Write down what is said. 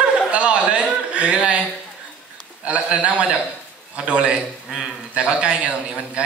ตลอดเลยหรือยังไง แล้วนั่งมาจากคอนโดเลย แต่ก็ใกล้ไงตรงนี้มันใกล้